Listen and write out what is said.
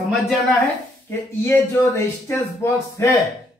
समझ जाना है कि ये जो रेजिस्टेंस बॉक्स है।